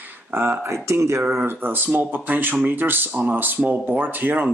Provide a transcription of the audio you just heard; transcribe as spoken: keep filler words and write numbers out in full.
Uh, I think there are uh, small potentiometers on a small board here on.